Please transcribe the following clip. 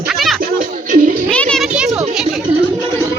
থাকবে না? মেয়েকে এবার নিয়ে এসো, মেয়েকে।